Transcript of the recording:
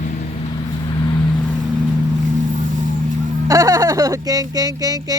เก่ง เก่ง เก่ง เก่